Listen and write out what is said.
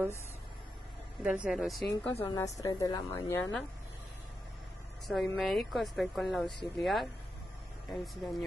Del 05, son las 3 de la mañana. Soy médico, estoy con la auxiliar, el señor.